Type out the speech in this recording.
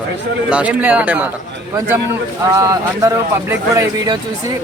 ఏం లాస్ట్ ఒకటే లేదన్న. మాట. కొంచెం అందరూ పబ్లిక్ కూడా ఈ వీడియో చూసి.